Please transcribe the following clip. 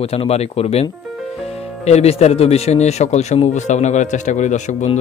গোছানো বাড়ি করবেন, এর বিস্তারিত বিষয় নিয়ে সকল সময় উপস্থাপনা করার চেষ্টা করি। দর্শক বন্ধু।